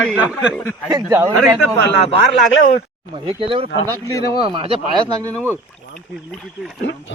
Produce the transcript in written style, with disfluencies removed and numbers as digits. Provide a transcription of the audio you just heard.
अरे इथं बार लागल्या हो. हे केल्यावर फणाकली ना मग, माझ्या पायात लागली ना मग.